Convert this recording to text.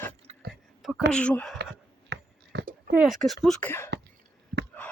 Покажу. Резкий спуск.